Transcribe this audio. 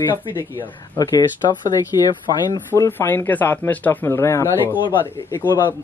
Stuff भी देखिए आप। ओके, स्टफ देखिए, fine, full fine के साथ में स्टफ मिल रहे हैं आपको। एक और बात।